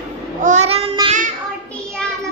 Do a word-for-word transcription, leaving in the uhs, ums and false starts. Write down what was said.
और मैं और टिया।